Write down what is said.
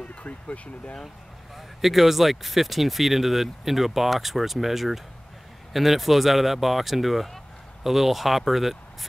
The creek pushing it down? It goes like 15 feet into a box where it's measured, and then it flows out of that box into a little hopper that